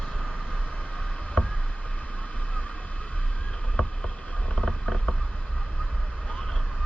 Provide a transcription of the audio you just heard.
(no speech)